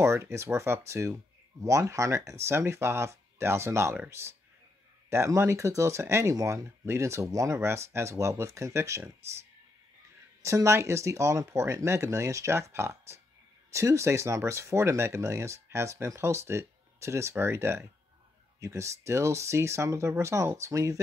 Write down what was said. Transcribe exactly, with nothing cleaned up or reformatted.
Is worth up to one hundred seventy-five thousand dollars. That money could go to anyone, leading to one arrest as well with convictions. Tonight is the all-important Mega Millions jackpot. Tuesday's numbers for the Mega Millions has been posted to this very day. You can still see some of the results when you visit.